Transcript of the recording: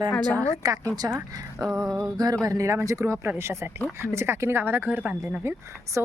आमच्या काकींच्या घरभरणीला, म्हणजे गृहप्रवेशासाठी. म्हणजे काकीने गावाला घर बांधले नवीन, सो.